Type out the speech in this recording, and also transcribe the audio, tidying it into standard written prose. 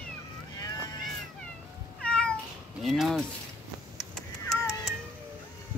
Linus.